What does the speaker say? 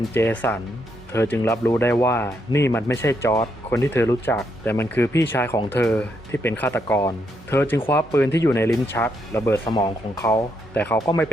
เจสัน เธอจึงรับรู้ได้ว่านี่มันไม่ใช่จอร์จคนที่เธอรู้จัก แต่มันคือพี่ชายของเธอที่เป็นฆาตกร เธอจึงคว้าปืนที่อยู่ในลิ้นชักระเบิดสมองของเขา แต่เขาก็ไม่